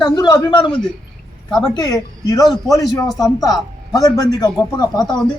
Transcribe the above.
అందులో అభిమానం ఉంది. కాబట్టి ఈరోజు పోలీసు వ్యవస్థ అంతా పగడ్బందీగా గొప్పగా పోతా ఉంది.